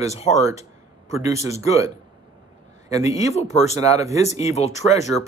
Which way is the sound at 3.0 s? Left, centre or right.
Left.